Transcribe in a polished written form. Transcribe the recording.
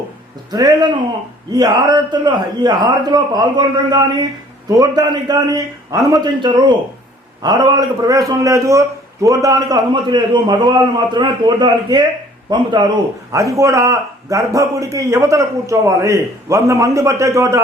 స్త్రీలను ఈ హారతిలో పాల్గొనడం కానీ చూడడానికి కానీ అనుమతించరు. ఆడవాళ్ళకి ప్రవేశం లేదు, చూడడానికి అనుమతి లేదు. మగవాళ్ళని మాత్రమే చూడడానికి పంపుతారు. అది కూడా గర్భగుడికి యువతలు కూర్చోవాలి. 100 మంది పట్టే చోట.